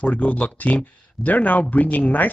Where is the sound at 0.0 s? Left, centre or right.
Left.